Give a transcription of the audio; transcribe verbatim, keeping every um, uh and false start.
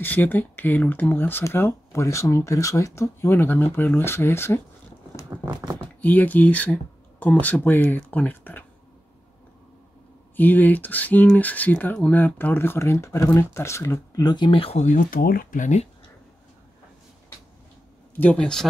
Siete, que es el último que han sacado, por eso me interesó esto. Y bueno, también por el U S S. Y aquí dice cómo se puede conectar. Y de hecho sí necesita un adaptador de corriente para conectarse, lo, lo que me jodió todos los planes. Yo pensaba